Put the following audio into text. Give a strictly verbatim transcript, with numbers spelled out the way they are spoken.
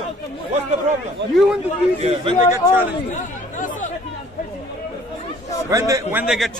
What's the problem? You and the D C C I When they get challenged. When they when they get.